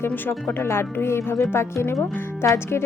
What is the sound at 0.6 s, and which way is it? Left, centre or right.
Speech, left.